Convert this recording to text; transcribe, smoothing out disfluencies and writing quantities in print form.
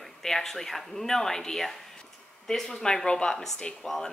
They actually have no idea. This was my robot mistake wall, and